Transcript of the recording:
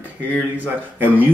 Hear these like and music.